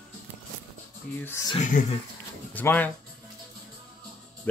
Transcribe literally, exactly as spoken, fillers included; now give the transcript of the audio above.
Peace. Smile.